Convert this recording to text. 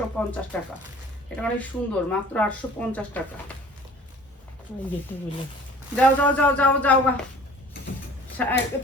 850 টাকা। এটা অনেক সুন্দর, মাত্র 850 টাকা। যাও যাও যাও যাও যাও গা।